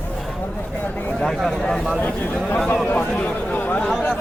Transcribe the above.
যার কাছে মাল বিক্রি।